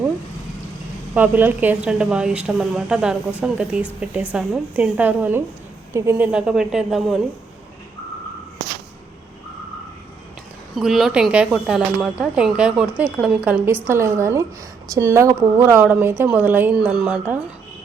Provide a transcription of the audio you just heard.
మా పిల్లలు కేసరి అంటే బాగా ఇష్టం అనమాట. దానికోసం ఇంకా తీసి పెట్టేశాను, తింటారు అని, టిఫిన్ తిన్నాక పెట్టేద్దాము అని. గుళ్ళో టెంకాయ కొట్టాను అనమాట. టెంకాయ కొడితే ఇక్కడ మీకు కనిపిస్తలేదు కానీ చిన్నగా పువ్వు రావడం అయితే మొదలైందనమాట.